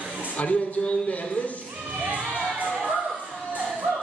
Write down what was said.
Are you enjoying the Elvis?